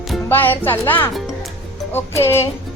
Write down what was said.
बाहेर चालला? ओके.